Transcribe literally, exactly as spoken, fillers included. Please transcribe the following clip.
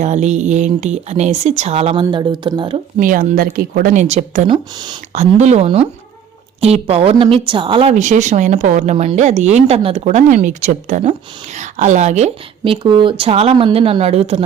ఏంటి అనేసి చాలామంది అడుగుతున్నారు. మీ అందరికీ కూడా నేను చెప్తాను. అందులోనూ ఈ పౌర్ణమి చాలా విశేషమైన పౌర్ణమి అండి. అది ఏంటన్నది కూడా నేను మీకు చెప్తాను. అలాగే మీకు చాలామంది నన్ను అడుగుతున్నారు.